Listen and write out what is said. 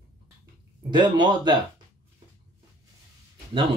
D, M, D.